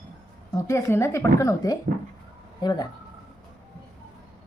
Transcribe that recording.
मोठी असली ना ते पटकन होते. हे बघा.